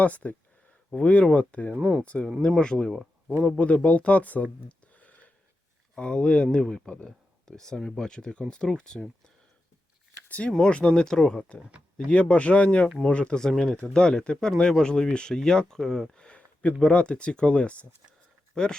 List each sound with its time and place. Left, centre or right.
0.0 s speech: left
1.8 s speech: centre
2.6 s speech: centre
4.9 s a sound: left
5.9 s speech: centre
10.2 s speech: centre
13.5 s speech: centre
13.7 s speech: centre